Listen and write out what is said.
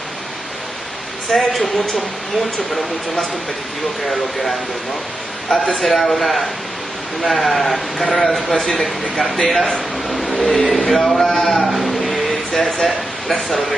Se ha hecho mucho, mucho, pero mucho más competitivo que lo que era antes, ¿no? Antes era una carrera, se puede decir, de carteras, pero ahora, gracias a los